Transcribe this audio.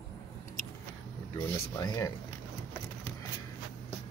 We're doing this by hand.